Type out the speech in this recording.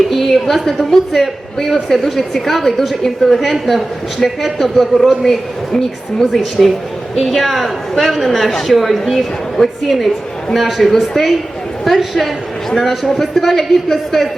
І, власне, тому це виявився дуже цікавий, дуже інтелігентно, шляхетно, благородний мікс музичний. І я впевнена, що Львів оцінить наших гостей. Вперше на нашому фестивалі Львів Клезфест.